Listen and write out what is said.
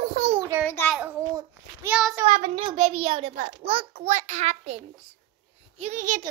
Holder that hold. We also have a new Baby Yoda, but look what happens. You can get the